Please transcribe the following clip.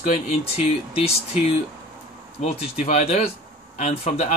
Going into these two voltage dividers, and from the